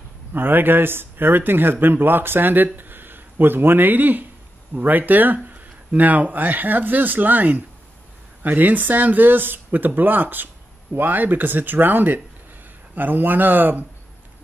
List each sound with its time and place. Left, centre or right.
0.3 s speech: right